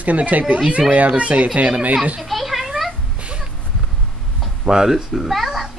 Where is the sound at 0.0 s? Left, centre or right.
Right.